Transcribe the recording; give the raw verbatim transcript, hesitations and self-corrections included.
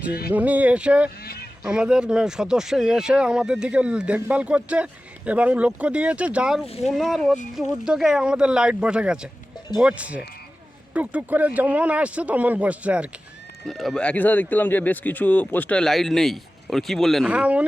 উনি এসে, আমাদের সদস্য এসে আমাদের দিকে দেখভাল করছে এবং লক্ষ্য দিয়েছে, যার ওনার উদ- উদ্যোগে আমাদের লাইট বসে গেছে, বসছে টুকটুক করে, যেমন আসছে তেমন বসছে আর কি। একই সাথে দেখলাম যে বেশ কিছু পোস্টারে লাইট নেই, ওর কি বললেন উনি? হ্যাঁ, উনি।